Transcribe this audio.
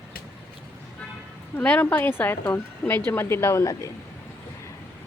Meron pang isa ito. Medyo madilaw na din.